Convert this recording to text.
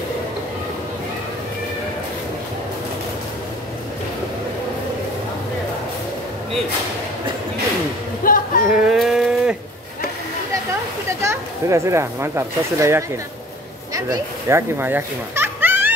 Sudah toh? Sudah toh? Sudah, sudah, mantap. Saya sudah yakin. Sudah. Yakin ma, yakin ma.